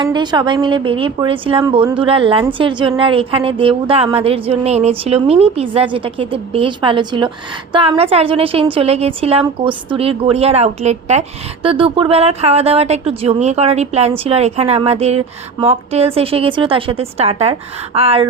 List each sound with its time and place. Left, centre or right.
0.0 s a woman's voice: centre